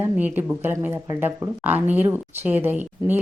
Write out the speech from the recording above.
నీటి బుగ్గల మీద పడ్డప్పుడు ఆ నీరు చేదై.